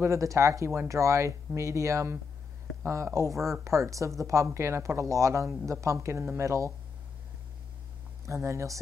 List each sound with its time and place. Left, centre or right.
0.0 s speech: right
8.3 s speech: right